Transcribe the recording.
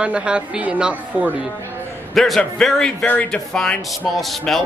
9.5 feet and not 40. There's a very, very defined small smell.